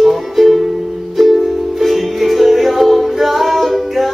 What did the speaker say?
ขอบคุณ ที่เธอยอมรับกั